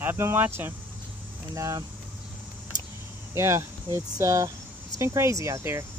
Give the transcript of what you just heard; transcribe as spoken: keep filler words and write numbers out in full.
I've been watching, and um, yeah, it's uh, it's been crazy out there.